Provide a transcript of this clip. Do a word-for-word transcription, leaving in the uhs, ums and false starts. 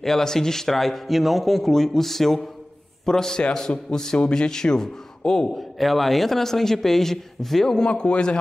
Ela se distrai e não conclui o seu processo, o seu objetivo. Ou ela entra nessa landing page, vê alguma coisa.